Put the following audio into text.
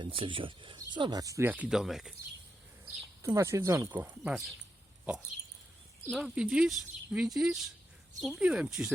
Ręce wziąć. Zobacz, tu jaki domek. Tu masz jedzonko, masz. O. No widzisz? Widzisz? Mówiłem ci, że